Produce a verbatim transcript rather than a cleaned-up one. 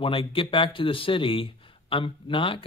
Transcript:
When I get back to the city, I'm not